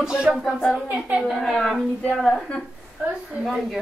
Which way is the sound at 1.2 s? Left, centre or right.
Centre.